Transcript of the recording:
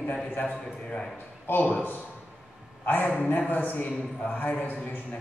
That is absolutely right. Always. I have never seen a high resolution.